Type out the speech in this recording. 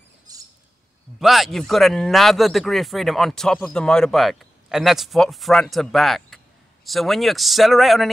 But you've got another degree of freedom on top of the motorbike, and that's front to back. So when you accelerate on an